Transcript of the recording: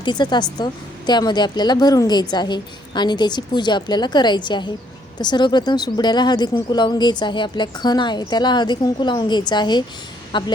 मातीचंच असतं, त्यामध्ये आपल्याला भरून घ्यायचं आहे आणि त्याची पूजा आपल्याला करायची आहे. तर सर्वप्रथम सुबड्याला हळदी कुंकू लावून घ्यायचं आहे. आपल्या खण आहे त्याला हळदी कुंकू लावून घ्यायचं आहे. आपल्या.